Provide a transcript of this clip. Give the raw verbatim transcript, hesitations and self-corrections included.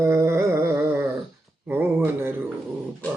Mohana Roopa.